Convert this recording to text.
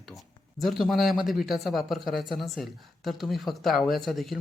जर तुम्हाला यामध्ये बीटाचा वापर करायचा नसेल तर तुम्ही फक्त आवळ्याचा देखील.